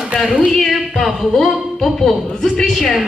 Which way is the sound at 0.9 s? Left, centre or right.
Centre.